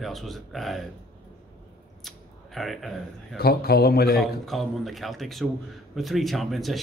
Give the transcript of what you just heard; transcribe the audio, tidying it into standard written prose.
Else was it? Colm with Colm won the Celtic. So we're three champions this